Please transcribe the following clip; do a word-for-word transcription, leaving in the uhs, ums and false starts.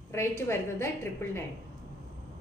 Rate വരുന്നത് triple nine.